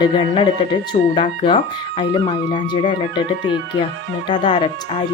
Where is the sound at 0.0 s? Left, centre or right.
Left.